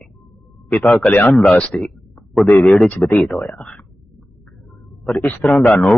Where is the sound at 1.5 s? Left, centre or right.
Centre.